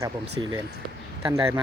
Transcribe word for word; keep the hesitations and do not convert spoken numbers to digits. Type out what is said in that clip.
ครับผมสี่เลน ท่านใดมา